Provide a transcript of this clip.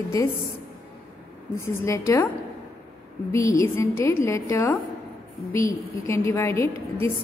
This is letter B, isn't it? Letter B. You can divide it this.